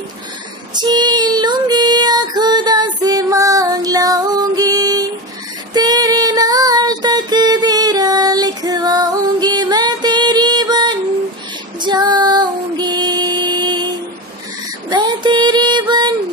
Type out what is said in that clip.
छीन लूंगी या खुदा से मांग लाऊंगी, तेरे नाल तकदीरां लिखवाऊंगी। मैं तेरी बन जाऊंगी, मैं तेरी बन।